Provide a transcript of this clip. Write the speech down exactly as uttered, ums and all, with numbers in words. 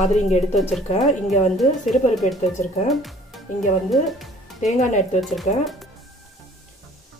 மாதிரி இங்கே எடுத்து வச்சுருக்கேன். இங்கே வந்து சிறுபருப்பு எடுத்து வச்சுருக்கேன். இங்கே வந்து தேங்காய் எண்ணெய் எடுத்து வச்சுருக்கேன்.